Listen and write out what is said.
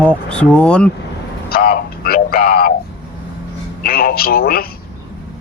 60 ครับ แล้วก็ 160